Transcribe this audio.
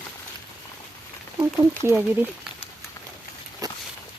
ต้องคนเคลียร์อยู่ดิ